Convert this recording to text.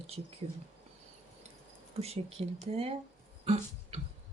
Çekiyorum. Bu şekilde.